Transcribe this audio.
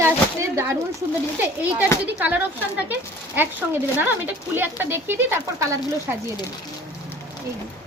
আসছে দারুণ সুন্দর ডিজাইন। এইটার যদি কালার অপশন থাকে একসঙ্গে দেবে। দাঁড়া, আমি এটা খুলে একটা দেখিয়ে দিই, তারপর কালারগুলো সাজিয়ে দেবো। এই।